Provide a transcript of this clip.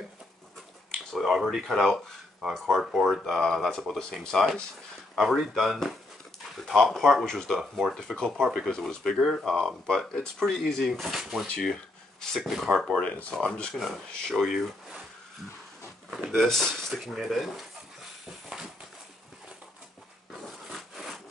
So I've already cut out cardboard that's about the same size. I've already done the top part, which was the more difficult part because it was bigger, but it's pretty easy once you stick the cardboard in. So I'm just going to show you this, sticking it in.